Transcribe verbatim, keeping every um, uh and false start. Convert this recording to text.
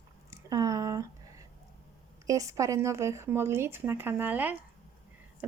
Jest parę nowych modlitw na kanale.